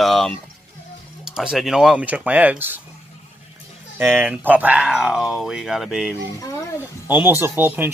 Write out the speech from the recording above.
I said, you know what? Let me check my eggs. And pow, we got a baby. Almost a full pinch.